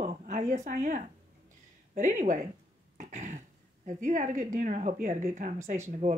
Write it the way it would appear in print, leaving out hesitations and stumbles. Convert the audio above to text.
Yes, I am. But anyway, if you had a good dinner, I hope you had a good conversation to go